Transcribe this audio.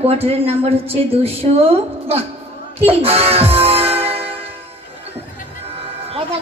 কোয়ার্টারের number হচ্ছে 203।